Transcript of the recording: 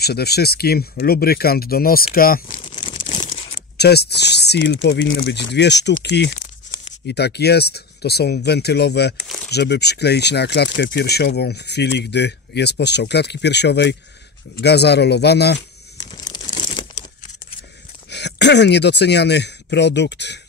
Przede wszystkim lubrykant do noska. Chest seal powinny być dwie sztuki. I tak jest. To są wentylowe, żeby przykleić na klatkę piersiową w chwili, gdy jest postrzał klatki piersiowej. Gaza rolowana. Niedoceniany produkt.